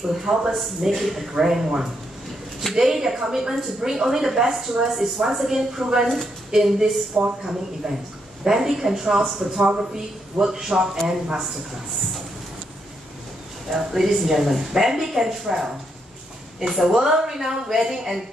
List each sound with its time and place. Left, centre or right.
0.0 s a woman's voice: centre
0.5 s a man's voice: centre
2.7 s a woman's voice: centre
8.5 s a woman's voice: centre
13.7 s a woman's voice: centre